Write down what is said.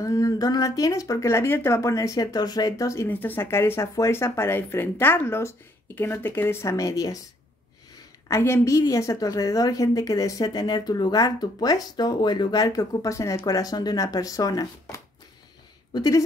No la tienes porque la vida te va a poner ciertos retos y necesitas sacar esa fuerza para enfrentarlos y que no te quedes a medias. Hay envidias a tu alrededor, gente que desea tener tu lugar, tu puesto o el lugar que ocupas en el corazón de una persona. Utiliza